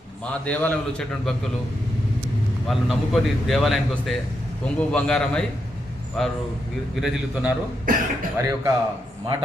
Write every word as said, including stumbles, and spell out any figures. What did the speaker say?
మా దేవాలయంలో వచ్చేటువంటి భక్తులు వాళ్ళు నమ్ముకొని దేవాలయానికి వస్తే కొంగు బంగారమై వారు వి- విరజిల్లుతున్నారు. వారి యొక్క మాట.